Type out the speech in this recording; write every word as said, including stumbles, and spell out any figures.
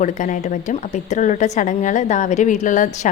കൊടുക്കാനായിട്ട് പറ്റും. അപ്പോൾ ഇത്രയുള്ളൂ ചടങ്ങുകൾ. ഇതാ അവർ വീട്ടിലുള്ള.